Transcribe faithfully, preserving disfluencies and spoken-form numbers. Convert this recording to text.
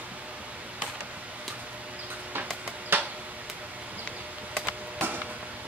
(no speech)